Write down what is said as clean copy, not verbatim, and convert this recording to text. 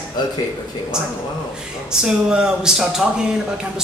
Okay. Wow. So we start talking about campus.